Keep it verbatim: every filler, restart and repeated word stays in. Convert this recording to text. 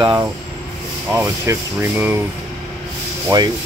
Out, all the chips removed, white.